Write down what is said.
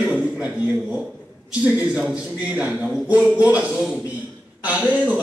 Nikulabyewo kitegeeza nti tugendangawo gwobaza obubi abeeno.